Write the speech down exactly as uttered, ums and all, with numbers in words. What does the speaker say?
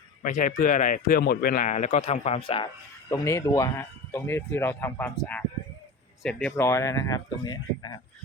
ไม่ใช่เพื่ออะไรเพื่อหมดเวลาแล้วก็ทำความสะอาด ตรงนี้ดูฮะตรงนี้คือเราทำความสะอาด เสร็จเรียบร้อยแล้วนะครับ ตรงนี้นะครับ